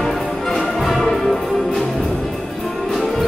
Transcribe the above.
(no speech)